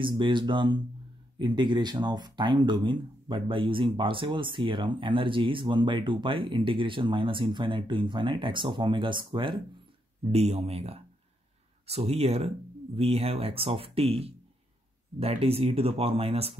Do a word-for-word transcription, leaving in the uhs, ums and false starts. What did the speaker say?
Is based on integration of time domain, but by using Parseval's theorem, energy is one by two pi integration minus infinite to infinite x of omega square d omega. So here we have x of t, that is e to the power minus.